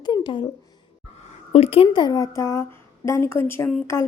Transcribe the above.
తింటారు. ఉడికిన తర్వాత దాన్ని కొంచెం.